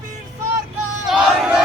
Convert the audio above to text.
সরকার।